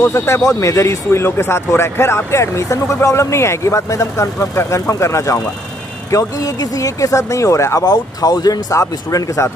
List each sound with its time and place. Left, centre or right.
0.0 s speech: left
7.8 s speech: left